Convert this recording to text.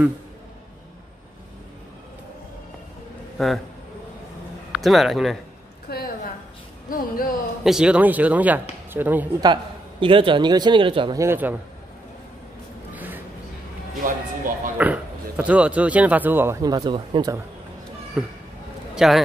嗯，整完了，兄弟。可以了吧？那我们就。你写个东西，写个东西啊，写个东西。你打，你给他转，你给他现在给他转嘛，先给他转嘛。你把你支付宝发给我。把支付宝，先发支付宝吧，先把支付宝先转吧。嗯，加。